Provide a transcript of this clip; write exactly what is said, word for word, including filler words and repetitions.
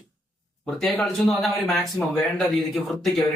വൃത്തിയായി കളിച്ചു എന്ന് പറഞ്ഞാൽ അവർ മാക്സിമം വേണ്ട രീതിക്ക് വൃത്തിക്ക് അവർ.